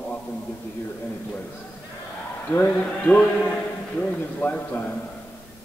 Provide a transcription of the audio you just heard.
Often get to hear any place. During his lifetime,